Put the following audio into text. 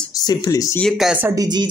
Syphilis ये कैसा disease?